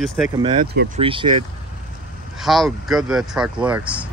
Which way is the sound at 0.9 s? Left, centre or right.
Centre.